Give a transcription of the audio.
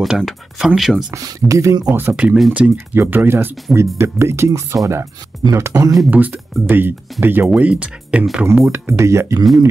Important functions. Giving or supplementing your broilers with the baking soda not only boost their weight and promote their immunity.